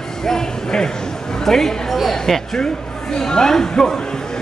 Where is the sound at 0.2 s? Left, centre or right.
Centre.